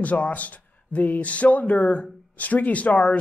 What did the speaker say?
Exhaust, the cylinder Streaky Stars.